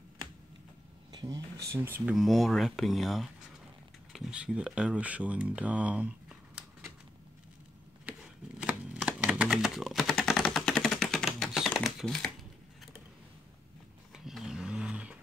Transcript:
Okay, seems to be more wrapping here. You can see the arrow showing down. Oh, there we go. Speaker. Okay.